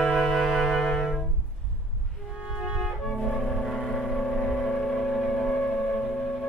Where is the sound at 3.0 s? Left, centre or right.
Centre.